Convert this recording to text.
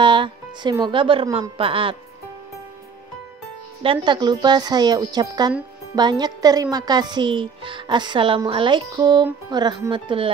Semoga bermanfaat. Dan tak lupa saya ucapkan banyak terima kasih. Assalamualaikum warahmatullahi.